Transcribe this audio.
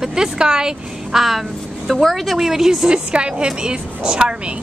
But this guy, the word that we would use to describe him is charming.